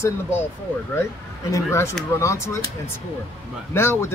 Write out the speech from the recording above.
Send the ball forward, right? And then Rashford would run onto it and score. Right. Now with